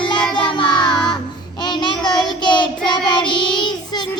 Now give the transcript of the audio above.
நல்லதமா எண்ணங்கள் கேற்றபடி.